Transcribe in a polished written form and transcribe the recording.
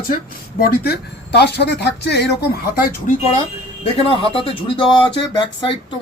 আছে বডিতে, তার সাথে থাকছে এইরকম হাতায় ঝুড়ি করা, দেখে নাও হাতাতে ঝুড়ি দেওয়া আছে। Back side.